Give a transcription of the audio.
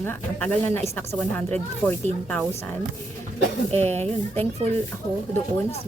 Nga, ang tagal na na-stuck sa 114,000. Eh, yun, thankful ako doon.